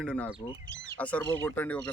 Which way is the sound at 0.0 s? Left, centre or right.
Centre.